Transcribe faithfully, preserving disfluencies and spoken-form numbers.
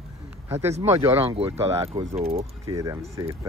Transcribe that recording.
Hát ez magyar-angol találkozó, kérem szépen.